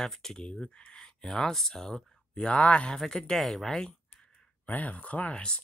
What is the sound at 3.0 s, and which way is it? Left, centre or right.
Speech, centre.